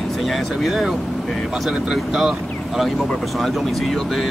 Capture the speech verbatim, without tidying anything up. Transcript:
Enseña ese video, eh, va a ser entrevistada ahora mismo por el personal de homicidios de